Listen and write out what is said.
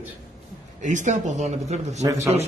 Είστε από εδώ, αν επιτρέπετε, Θεσσαλονίκη.